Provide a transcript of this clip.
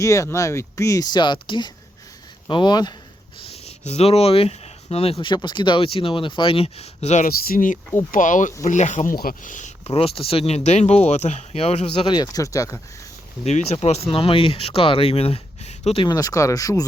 Є навіть 50-ки. Вот. Здорові. На них ще поскидали ціни, вони файні. Зараз в ціні упали. Бляха-муха. Просто сьогодні день болота. Я вже взагалі як чортяка. Дивіться просто на мої шкари именно. Тут именно шкари, шузи.